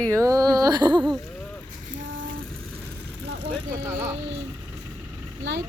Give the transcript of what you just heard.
Los ua ces laib